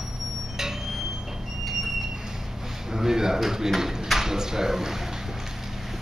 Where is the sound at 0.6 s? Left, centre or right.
Centre.